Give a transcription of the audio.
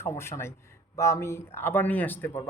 সমস্যা নাই, বা আমি আবার নিয়ে আসতে পারবো।